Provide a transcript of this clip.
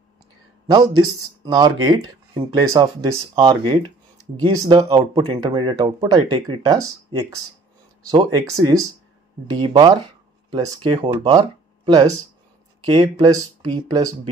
Now this NOR gate in place of this OR gate gives the output, intermediate output. I take it as X. So X is D bar plus K whole bar plus K plus P plus B.